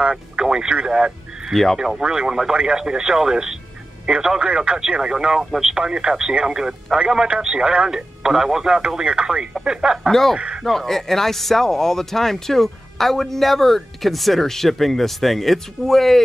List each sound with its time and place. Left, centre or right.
0.0 s speech: centre
1.5 s speech: centre
1.8 s speech: centre
10.6 s speech: centre